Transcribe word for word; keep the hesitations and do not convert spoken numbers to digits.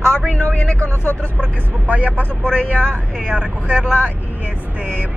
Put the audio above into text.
Aubrey no viene con nosotros porque su papá ya pasó por ella eh, a recogerla y este.